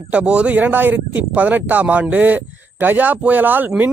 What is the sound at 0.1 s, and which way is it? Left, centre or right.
Speech, centre.